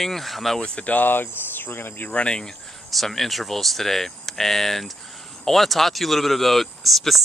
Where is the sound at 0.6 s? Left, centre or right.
Left.